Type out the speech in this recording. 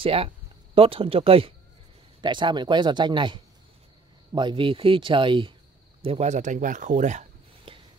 Sẽ tốt hơn cho cây. Tại sao mình quay giọt chanh này? Bởi vì khi trời đến qua giọt chanh qua khô đây.